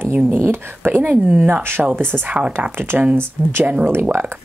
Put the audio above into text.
You need. But in a nutshell, this is how adaptogens generally work.